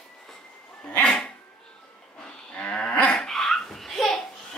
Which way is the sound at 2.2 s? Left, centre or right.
Left.